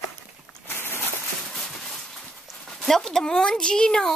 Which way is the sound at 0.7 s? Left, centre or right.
Left.